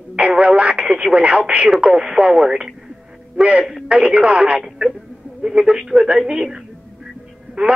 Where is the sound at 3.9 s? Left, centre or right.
Right.